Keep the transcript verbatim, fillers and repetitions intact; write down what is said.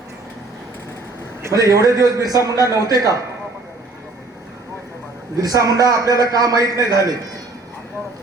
म्हणजे एवढे दिवस बिरसा मुंडा नव्हते का? बिरसा मुंडा आपल्याला का माहीत नाही झाले?